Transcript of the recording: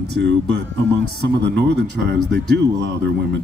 To, but amongst some of the northern tribes, they do allow their women.